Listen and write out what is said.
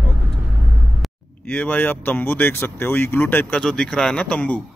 ये भाई आप तंबू देख सकते हो, इग्लू टाइप का जो दिख रहा है ना तंबू,